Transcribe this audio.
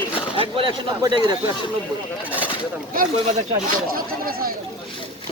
একবার 190 টাকা রাখবো, 190। কই মাছ 180 টাকা।